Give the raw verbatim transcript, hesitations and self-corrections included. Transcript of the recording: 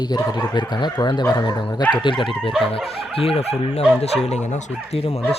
கட்டிட்டு போயிருக்காங்க. குழந்தை வர வேண்டவங்களுக்கு தொட்டில் கட்டிட்டு போயிருக்காங்க. கீழே ஃபுல்லாக வந்து சிவலிங்கம் தான். சுற்றிலும் வந்து.